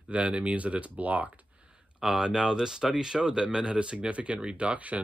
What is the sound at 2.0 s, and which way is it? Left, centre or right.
Speech, centre.